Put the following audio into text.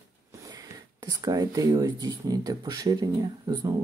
Тискаєте його, здійснюєте поширення знову.